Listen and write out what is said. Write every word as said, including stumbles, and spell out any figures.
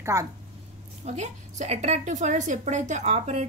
కాదు. Okay, so attractive forces ఎప్పుడైతే operate.